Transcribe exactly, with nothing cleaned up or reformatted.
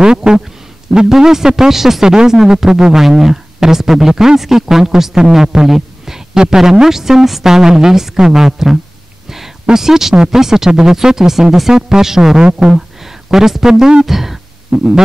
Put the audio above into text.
Року відбулося перше серйозне випробування – республіканський конкурс в Тернополі, і переможцем стала Львівська ватра. У січні тисяча дев'ятсот вісімдесят першого року кореспондент